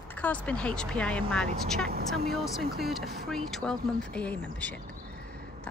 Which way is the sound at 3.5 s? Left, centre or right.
Centre.